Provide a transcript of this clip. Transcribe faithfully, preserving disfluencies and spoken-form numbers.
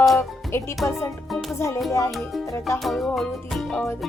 Eighty percent cook झालेले आहे. तर आता हळूहळू ती.